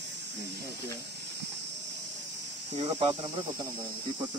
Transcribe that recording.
Okay, ఇది కూడా పాత నెంబర్, కొత్త నెంబర్? ఈ కొత్త.